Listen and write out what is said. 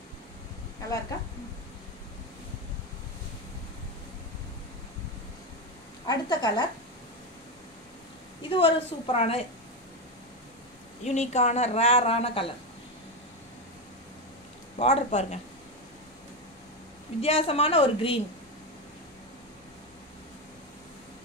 நல்லா இருக்கா? அடுத்த கலர், இது ஒரு சூப்பரான யூனிக்கான ரேரான கலர். பார்டர் பாருங்க, வித்தியாசமான ஒரு க்ரீன்.